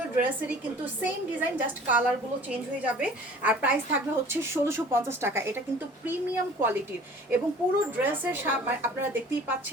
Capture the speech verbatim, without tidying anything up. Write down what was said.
ড্রেসেরই কিন্তু same design, just কালারগুলো change হয়ে যাবে। আর প্রাইস থাকবে হচ্ছে ষোলোশো পঞ্চাশ টাকা। এটা কিন্তু প্রিমিয়াম কোয়ালিটির এবং পুরো ড্রেসের আপনারা দেখতেই পাচ্ছেন।